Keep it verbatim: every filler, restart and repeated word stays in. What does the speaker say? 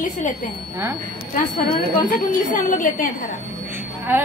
से लेते हैं? हाँ? ट्रांसफार्मर में कौन सा कुंडली से हम लोग लेते हैं धारा?